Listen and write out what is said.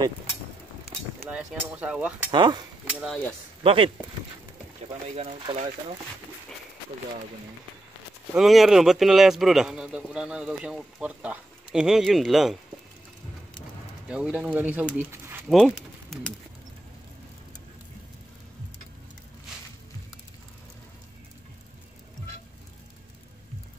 Pinalayas nga nung asawa. Ha? Pinalayas. Bakit? Kaya pa may ganang palayas ano? Paggago na yun. Anong nangyari no? Ba't pinalayas bro da? Wala na daw siyang kwarta. Yun lang. Kaya uwi lang nung galing Saudi. Oh? Hmm.